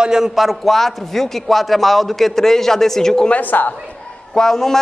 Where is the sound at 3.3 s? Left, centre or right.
Left.